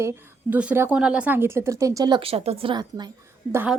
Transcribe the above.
दुसऱ्या कोणाला सांगितलं तर त्यांच्या लक्षातच राहत नाही. 10.